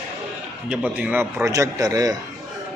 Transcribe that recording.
இங்கே பார்த்தீங்களா ப்ரொஜெக்டரு.